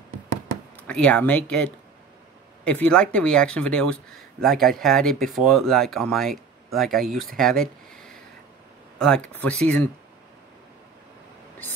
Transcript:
Yeah, make it. If you like the reaction videos, like I had it before, like on my, like I used to have it, like for season.